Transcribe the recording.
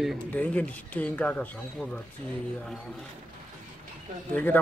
Ndainge ndichitenga ka zvangu, but ndainge.